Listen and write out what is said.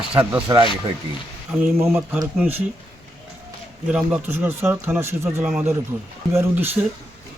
7 বছর আগে হইতি। আমি মোহাম্মদ ফারুক মুন্সি, গ্রাম দত্তশিকার থানা শিবচর, জেলা মাদারীপুর। এবার উদ্দেশ্যে।